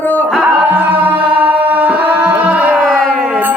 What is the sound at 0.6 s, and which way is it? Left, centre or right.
Music, right.